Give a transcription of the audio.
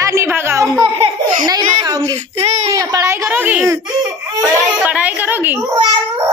नहीं भगाऊंगी, नहीं भगाऊंगी। ठीक है, पढ़ाई करोगी? पढ़ाई करोगी?